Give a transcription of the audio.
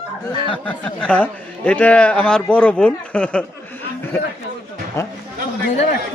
হ্যাঁ, এটা আমার বড় বোন। হ্যাঁ?